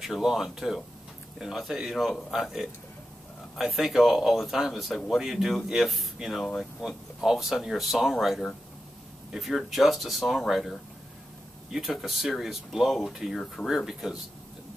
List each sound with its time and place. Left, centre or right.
0.0 s speech: centre